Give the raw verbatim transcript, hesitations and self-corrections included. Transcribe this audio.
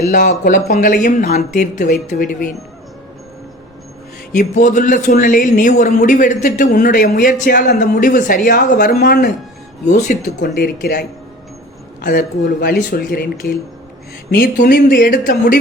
எல்லா குழப்பங்களையும் நான் தீர்த்து வைத்து விடுவேன். இப்போதுள்ள சூழ்நிலையில் நீ ஒரு முடிவு எடுத்துட்டு உன்னுடைய முயற்சியால் அந்த முடிவு சரியாக வருமான்னு யோசித்து கொண்டிருக்கிறாய். அதற்கு ஒரு வழி சொல்கிறேன், கேள். நீ துணிந்து எடுத்த முடிவு.